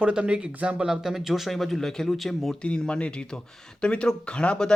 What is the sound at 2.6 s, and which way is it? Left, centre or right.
Speech, centre.